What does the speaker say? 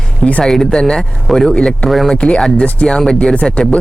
ഈ സൈഡിൽ തന്നെ ഒരു ഇലക്ട്രോണിക്കലി അഡ്ജസ്റ്റ് ചെയ്യാൻ പറ്റിയ ഒരു സെറ്റപ്പ്.